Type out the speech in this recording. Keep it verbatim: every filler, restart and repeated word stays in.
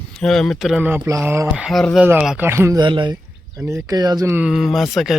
हा मित्रांनो, आपला अर्धा जाळा काढून झाला आहे आणि एकही अजून मासा काय.